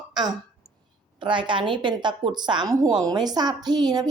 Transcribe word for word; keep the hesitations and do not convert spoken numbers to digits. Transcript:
อ่ะ รายการนี้เป็นตะกรุดสามห่วงไม่ทราบที่นะ